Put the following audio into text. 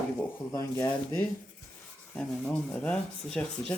Gibi okuldan geldi. Hemen onlara sıcak sıcak.